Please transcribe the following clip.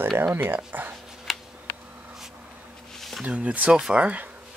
Down yet. Doing good so far.